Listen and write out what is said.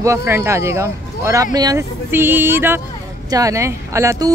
Front आ जाएगा और आपने यहाँ से सीधा जाना है। अलातूल।